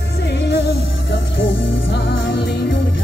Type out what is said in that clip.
Zingen, dat komt alleen door.